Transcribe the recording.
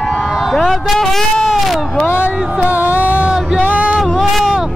कैसे हो भाई साहब, क्या हुआ?